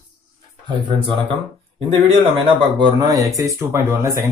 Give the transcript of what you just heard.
Hi friends, வணக்கம். இந்த வீடியோவில் நம்ம என்ன பார்க்க போறோம்னா எக்ஸசைஸ் 2.1ல செகண்ட்.